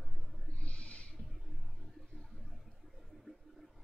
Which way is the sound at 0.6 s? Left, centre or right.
Left.